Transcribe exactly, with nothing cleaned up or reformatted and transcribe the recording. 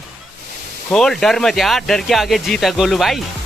खोल, डर मत यार, डर के आगे जीत है गोलू भाई।